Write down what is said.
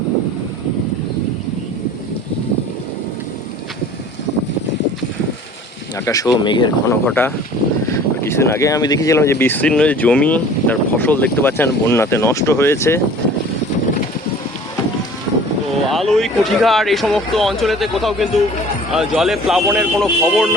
আকাশেও মেঘের ঘন ঘটা। কিছুদিন আগে আমি দেখেছিলাম যে বিস্তীর্ণ জমি, তার ফসল দেখতে পাচ্ছেন বন্যাতে নষ্ট হয়েছে। তো আলুই, কুঠিঘাট এই সমস্ত অঞ্চলেতে কোথাও কিন্তু জলে প্লাবনের কোনো খবর।